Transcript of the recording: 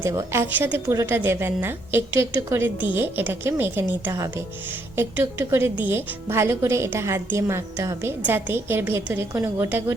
দেব। একসাথে পুরোটা দেবেন না, একটু একটু করে দিয়ে এটাকে মেখে নিতে হবে। একটু একটু করে দিয়ে ভালো করে এটা হাত দিয়ে মাখতে হবে, যাতে এর ভেতরে কোনো গোটা গোটা।